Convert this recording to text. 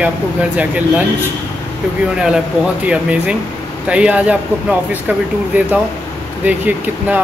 आपको घर जाके लंच, क्योंकि होने वाला है बहुत ही अमेजिंग। तो आइए आज आपको अपना ऑफिस का भी टूर देता हूँ। तो देखिए कितना।